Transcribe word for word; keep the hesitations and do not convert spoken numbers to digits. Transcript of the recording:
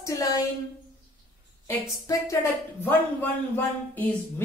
Line expected at one one one is.